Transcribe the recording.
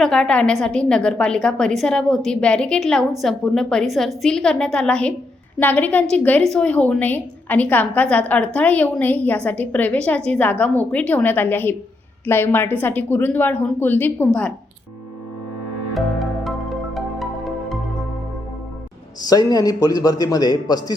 प्रकार टाळण्यासाठी नगरपालिका परिसराभोवती बॅरिकेड लावून संपूर्ण परिसर सील करण्यात आला आहे. नागरिकांची गैरसोय होऊ नये आणि कामकाजात अडथळा येऊ नये यासाठी प्रवेशाची जागा मोकळी ठेवण्यात आली आहे. लाईव्ह मराठीसाठी कुरुंदवाडहून कुलदीप कुंभार. सैन्य आणि पोलीस भरतीमध्ये 35.